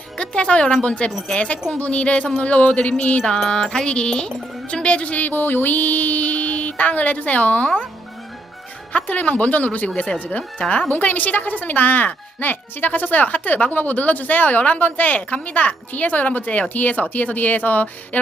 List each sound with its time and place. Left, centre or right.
0.2 s speech: left
3.5 s speech: centre; by 5.3 s left
5.3 s speech: left
8.9 s speech: left
9.9 s speech: left
10.2 s speech: left